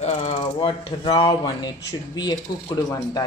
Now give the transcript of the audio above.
what raw one. It should be a cooked one.